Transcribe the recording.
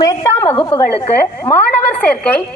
8ஆம் வகுப்புகளுக்கு மாணவர் சேர்க்கை.